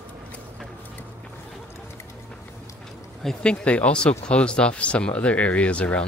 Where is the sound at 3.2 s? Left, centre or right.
Centre.